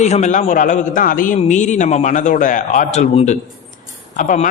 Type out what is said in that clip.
எல்லாம் ஒரு அளவுக்கு தான், அதையும் மீறி நம்ம மனதோட ஆற்றல் உண்டு. அப்ப.